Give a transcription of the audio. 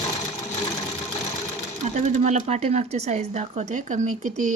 आता मी तुम्हाला पाठीमागची साईज दाखवते का मी किती.